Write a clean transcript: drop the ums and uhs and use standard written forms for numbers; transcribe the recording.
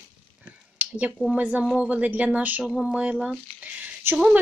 яку ми замовили для нашого мила. Чому ми